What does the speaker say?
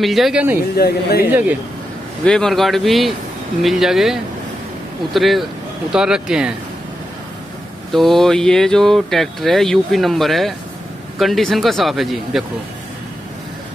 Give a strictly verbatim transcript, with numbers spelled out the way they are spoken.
मिल जाए क्या? नहीं मिल जाएगा, मिल जाएगा। वे मरगाड़ भी मिल जाएंगे, उतरे उतार रखे हैं। तो ये जो ट्रैक्टर है यूपी नंबर है, कंडीशन का साफ है जी। देखो।